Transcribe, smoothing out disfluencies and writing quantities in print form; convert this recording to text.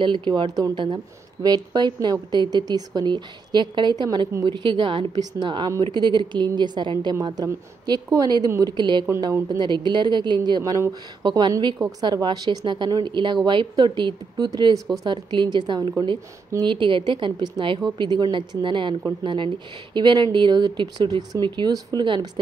పిల్లలకి వాడుతూ ఉంటాం. వెట్ వైప్ని ఒకటైతే తీసుకొని ఎక్కడైతే మనకు మురికిగా అనిపిస్తుందో ఆ మురికి దగ్గర క్లీన్ చేశారంటే మాత్రం ఎక్కువ అనేది మురికి లేకుండా ఉంటుంది. రెగ్యులర్గా క్లీన్ మనం ఒక 1 వీక్ ఒకసారి వాష్ చేసినా కానీ ఇలాగ వైప్ తోటి 2-3 డేస్కి ఒకసారి క్లీన్ చేసామనుకోండి నీట్గా అయితే కనిపిస్తుంది. I hope ఇది కూడా నచ్చిందని అనుకుంటున్నానండి. ఇవేనండి ఈరోజు టిప్స్ ట్రిక్స్, మీకు యూస్ఫుల్గా అనిపిస్తే.